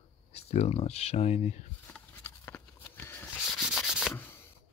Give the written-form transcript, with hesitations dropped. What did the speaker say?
Still not shiny.